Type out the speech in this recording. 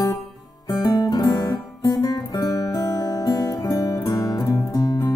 (no speech)